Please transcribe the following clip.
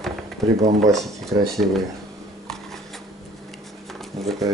Прибамбасики красивые. Вот такая.